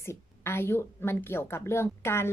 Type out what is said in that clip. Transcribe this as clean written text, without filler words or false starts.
10 อายุมันเกี่ยวกับเรื่องการ